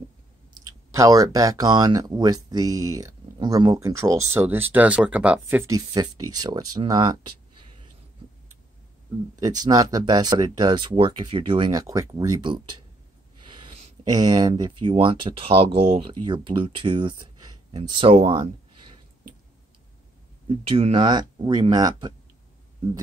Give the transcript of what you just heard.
Power it back on with the remote control. So this does work about 50-50, so it's not the best, but it does work if you're doing a quick reboot. And if you want to toggle your Bluetooth and so on. Do not remap.